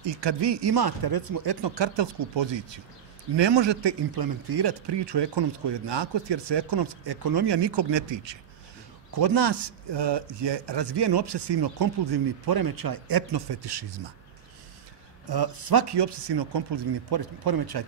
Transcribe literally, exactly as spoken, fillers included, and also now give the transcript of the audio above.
I kad vi imate, recimo, etnokartelsku poziciju, ne možete implementirati priču o ekonomskoj jednakosti jer se ekonomsk-, ekonomija nikog ne tiče. Kod nas e, je razvijen obsesivno-kompulzivni poremećaj etnofetišizma. E, svaki obsesivno-kompulzivni poremećaj